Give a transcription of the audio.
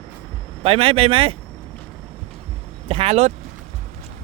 ไปไหมไปไหม จะหารถ